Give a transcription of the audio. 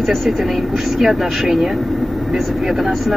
Осетино-ингушские отношения. Без ответа на